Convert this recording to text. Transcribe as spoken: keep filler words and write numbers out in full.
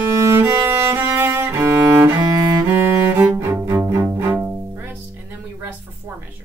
Rest, and then we rest for four measures.